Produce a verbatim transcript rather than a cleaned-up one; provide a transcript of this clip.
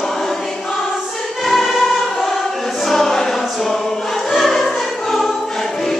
Are they constant ever? Then so I not so. But let them go. And be.